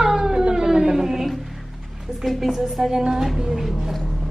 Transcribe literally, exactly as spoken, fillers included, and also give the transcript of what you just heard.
Perdón, perdón, perdón, perdón. Es que el piso está lleno de piedritas.